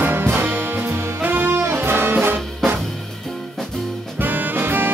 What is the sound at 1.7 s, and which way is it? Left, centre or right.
Music, right.